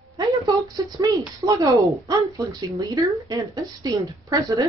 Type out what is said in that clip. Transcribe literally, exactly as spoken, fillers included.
Hiya folks, it's me, Sluggo, unflinching leader and esteemed president.